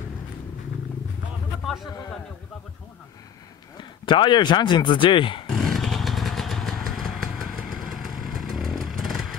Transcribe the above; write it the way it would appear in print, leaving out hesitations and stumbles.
这个大石头在面，我咋个冲上去？加油，相信自己。